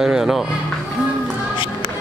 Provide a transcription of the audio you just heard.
えるんやな。